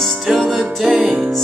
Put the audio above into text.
Still the days.